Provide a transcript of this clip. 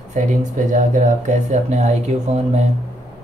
Settings पे जाकर आप कैसे अपने iQOO phone में।